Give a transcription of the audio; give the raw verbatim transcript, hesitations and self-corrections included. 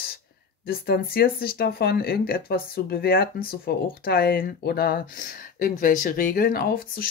Distanzierst dich davon, irgendetwas zu bewerten, zu verurteilen oder irgendwelche Regeln aufzustellen.